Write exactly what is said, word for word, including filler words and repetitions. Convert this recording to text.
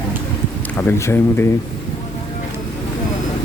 आदिलशाहीमध्ये.